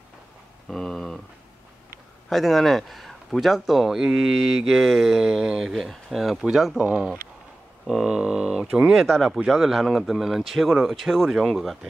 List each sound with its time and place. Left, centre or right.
0.7 s a sound: centre
2.2 s speech: centre
6.8 s speech: centre
7.8 s speech: centre